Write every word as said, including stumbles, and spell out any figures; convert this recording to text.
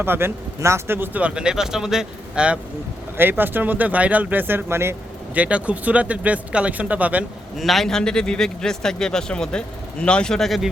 পাবেন, না আসতে বুঝতে পারবেন। এই পাঁচটার মধ্যে আহ, এই পাঁচটার মধ্যে ভাইরাল ড্রেসের, মানে যেটা খুবসুরাতের ড্রেস কালেকশনটা পাবেন। নাইন হান্ড্রেডে বিবেক ড্রেস থাকবে এই পাঁচটার মধ্যে, নয়শো টাকা।